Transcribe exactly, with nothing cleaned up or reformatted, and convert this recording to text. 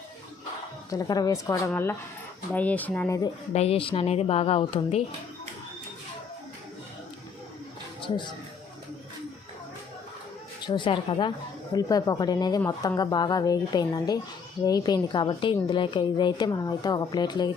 జీలకర్ర వేసుకోవడం వల్ల డైజెషన్ అనేది డైజెషన్ అనేది బాగా అవుతుంది. చూసి చూశారు కదా, ఉల్లిపాయ పకోడీ అనేది మొత్తంగా బాగా వేగిపోయిందండి. వేగిపోయింది కాబట్టి ఇందులోకి ఇదైతే మనమైతే ఒక ప్లేట్లోకి.